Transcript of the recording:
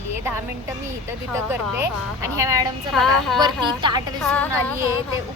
10 मिनिटं मी इथं तिथं करते आणि ह्या मॅडमचं बघा, वरती ताट विसरून आलीये ते.